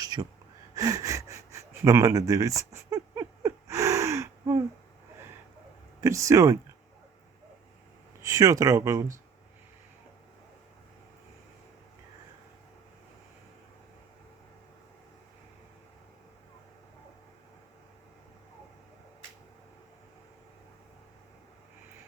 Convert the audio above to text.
Що? На мене дивиться. Персюнь. Що трапилось?